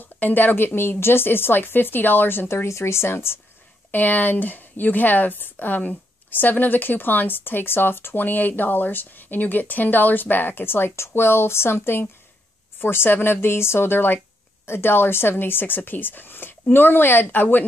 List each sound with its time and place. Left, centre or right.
0.0 s a woman's voice: left
2.4 s speech: left
3.9 s a woman's voice: left